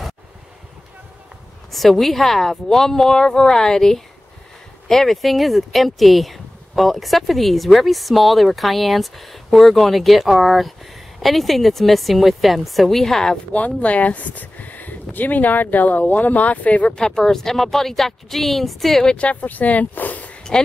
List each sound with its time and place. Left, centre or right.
1.7 s speech: centre
13.5 s speech: left
16.9 s speech: centre
19.0 s speech: left